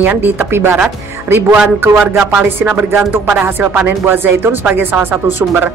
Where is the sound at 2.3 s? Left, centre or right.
Centre.